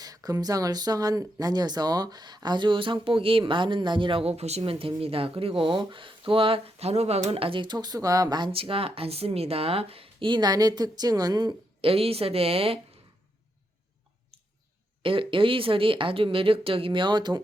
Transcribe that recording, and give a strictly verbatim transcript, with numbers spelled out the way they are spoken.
금상을 수상한 난이어서 아주 상복이 많은 난이라고 보시면 됩니다. 그리고 도화 단호박은 아직 촉수가 많지가 않습니다. 이 난의 특징은 여의설의 여의설이 아주 매력적이며 동,